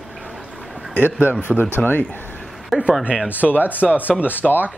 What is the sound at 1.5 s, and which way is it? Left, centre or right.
Speech, centre.